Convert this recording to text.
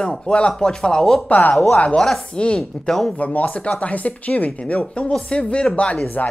Ou ela pode falar: opa, oh, agora sim. Então mostra que ela tá receptiva, entendeu? Então você verbalizar.